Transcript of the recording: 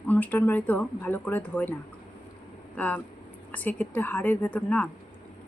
অনুষ্ঠান বাড়িতেও ভালো করে ধোয় না, তা সেক্ষেত্রে হাড়ের ভেতর না।